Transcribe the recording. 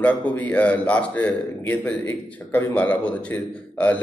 को भी लास्ट गेंद पर एक छक्का भी मारा, बहुत अच्छे।